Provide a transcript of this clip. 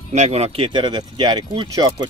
Megvan a két eredeti gyári kulcsa, akkor